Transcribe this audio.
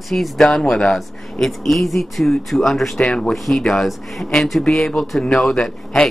He's done with us, it's easy to understand what he does and to be able to know that, hey,